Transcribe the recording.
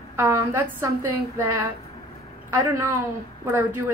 That's something that I don't know what I would do.